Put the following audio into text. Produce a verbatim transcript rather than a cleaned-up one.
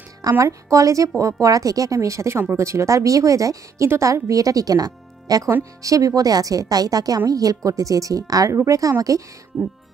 আমার কলেজে পড়া থেকে একটা মেয়ের সাথে সম্পর্ক ছিল, তার বিয়ে হয়ে যায়, কিন্তু তার বিয়েটা টিকে না। এখন সে বিপদে আছে, তাই তাকে আমি হেল্প করতে চেয়েছি। আর রূপরেখা আমাকে।